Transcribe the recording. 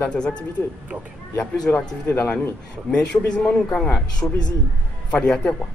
Dans tes activités. Il y a plusieurs activités dans la nuit. Mais showbiz manu kan ka showbiz fadenya tɛ quoi.